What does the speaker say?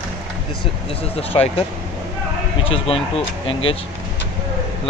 This is the striker which is going to engage.